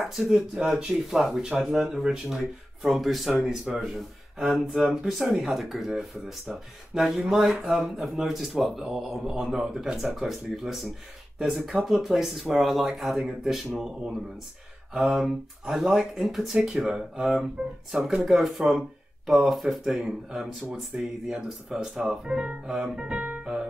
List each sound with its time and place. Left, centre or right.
0.0 s speech: centre
15.0 s speech: centre